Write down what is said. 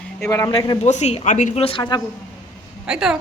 এবার আমরা এখানে বসি, আবিরগুলো সাজাবো, তাই তো?